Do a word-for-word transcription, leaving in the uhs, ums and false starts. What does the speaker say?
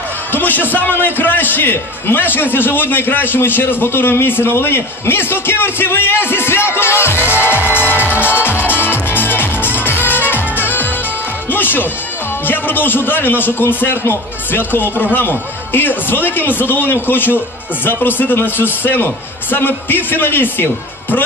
Тому що саме найкращі мешканці живуть в найкращому, ще раз повторюю, місці на Волині. Місто Ківерці, ви є, зі святом вас! Ну що ж, я продовжу далі нашу концертну святкову програму. І з великим задоволенням хочу запросити на цю сцену саме півфіналістів.